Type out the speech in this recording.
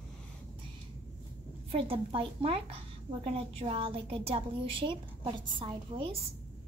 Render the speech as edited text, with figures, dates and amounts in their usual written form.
For the bite mark, we're gonna draw like a W shape, but it's sideways.